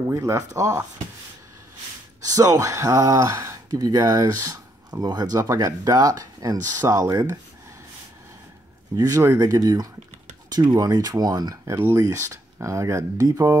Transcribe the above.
We left off. So, give you guys a little heads up. I got dot and solid. Usually they give you two on each one, at least. I got Depot.